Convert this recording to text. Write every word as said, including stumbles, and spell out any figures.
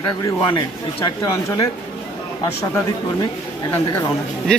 Category ওয়ানে এই চারটে অঞ্চলের পাঁচ শতাধিক কর্মী এখান থেকে রওনা দিল।